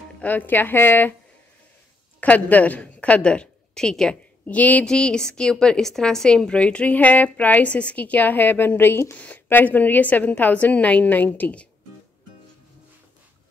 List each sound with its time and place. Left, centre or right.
0.2 s a woman's voice: left
2.1 s a woman's voice: left
4.8 s a woman's voice: centre